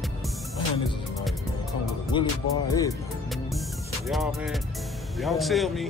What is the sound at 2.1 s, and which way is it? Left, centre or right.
Speech, centre.